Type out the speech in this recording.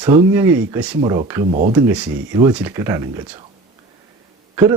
성령의 이끄심으로 그 모든 것이 이루어질 거라는 거죠.